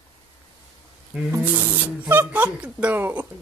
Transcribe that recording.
Fuck no.